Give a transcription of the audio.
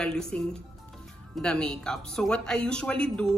Using the makeup. So what I usually do